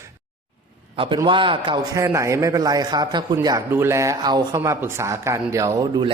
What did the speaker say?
เอาเป็นว่าเก่าแค่ไหนไม่เป็นไรครับ ถ้าคุณอยากดูแลเอาเข้ามาปรึกษากัน เดี๋ยวดูแล